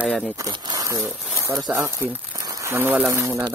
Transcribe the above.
Kaya nito. So para sa akin, manual lang muna.